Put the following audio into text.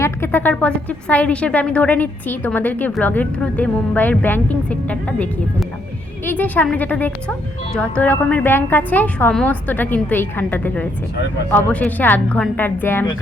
আটকে থাকার positive side হিসেবে আমি ধরে নিচ্ছি তোমাদেরকে ব্লগের থ্রুতে মুম্বাইয়ের ব্যাংকিং সেক্টরটা দেখিয়ে ফেললাম। এই যে সামনে যেটা দেখছো, যত রকমের ব্যাংক আছে সমস্তটা কিন্তু এইখানটাতে রয়েছে। অবশেষে আধ ঘন্টার জ্যাম।